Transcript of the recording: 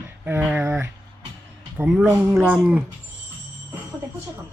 ผมลง ROM คุณเป็นผู้ช่วยของ